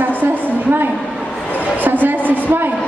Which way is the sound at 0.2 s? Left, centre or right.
Right.